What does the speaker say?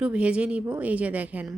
একটু ভেজে নিব। এই যে দেখেন।